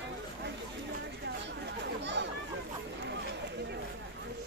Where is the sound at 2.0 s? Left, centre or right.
Right.